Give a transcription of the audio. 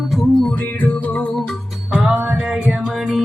கூடிடுவோம். Alayamani.